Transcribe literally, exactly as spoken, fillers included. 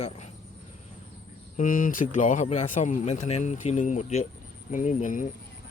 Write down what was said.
มันสึกหรอครับเวลาซ่อม maintenance ทีนึงหมดเยอะ มันไม่เหมือน